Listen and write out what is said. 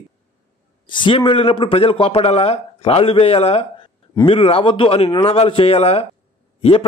CM వెళ్ళినప్పుడు ప్రజలు కోపడాలా, రాళ్లు వేయాలా, మీరు రావద్దు అని నినాదాలు చేయాలా? ఏ